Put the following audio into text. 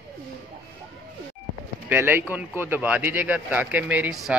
Bell icon को दबा दीजिएगा ताकि मेरी।